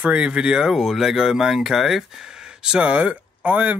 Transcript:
Free video or Lego Man Cave. So I have